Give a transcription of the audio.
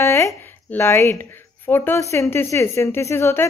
है? Light. Photosynthesis, synthesis होता है।